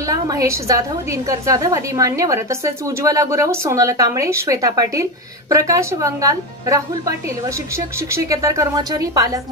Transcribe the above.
महेश जाधव, दिनकर जाधव आदी मान्यवर तसेच उज्ज्वला गुरव, सोनल कांबळे, श्वेता पाटील, प्रकाश बंगाल, राहुल पाटील व शिक्षक, शिक्षकेतर कर्मचारी, पालक.